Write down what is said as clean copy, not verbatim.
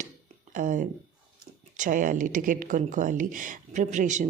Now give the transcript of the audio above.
చేయాలి, టికెట్ కొనుక్కోవాలి, ప్రిపరేషన్.